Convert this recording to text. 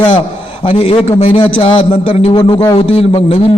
आणि एक महिन्याच्या आत नंतर निवडणुका होतील, मग नवीन.